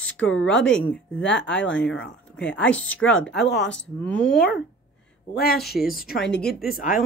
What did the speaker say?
Scrubbing that eyeliner off. Okay, I scrubbed. I lost more lashes trying to get this eyeliner.